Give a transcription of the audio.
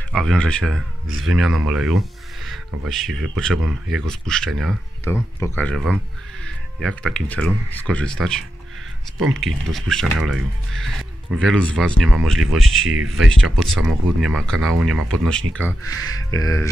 A wiąże się z wymianą oleju, a właściwie potrzebą jego spuszczenia, to pokażę Wam, jak w takim celu skorzystać z pompki do spuszczania oleju. Wielu z Was nie ma możliwości wejścia pod samochód, nie ma kanału, nie ma podnośnika.